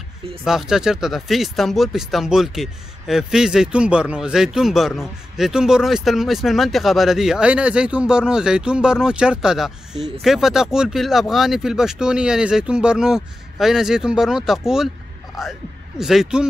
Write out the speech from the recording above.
باغچه چرته ده؟ في اسطنبول، في اسطنبول کې. في زيتون برنو، زيتون برنو، زيتون برنو اسم المنطقة بلدية. أين زيتون برنو؟ زيتون برنو چرته ده؟ كيف تقول في الأفغاني في البشتوني يعني زيتون برنو؟ أين زيتون برنو؟ تقول زيتون.